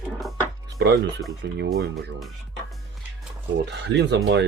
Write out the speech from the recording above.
З правильною світлотіньовою межою. От. Лінза має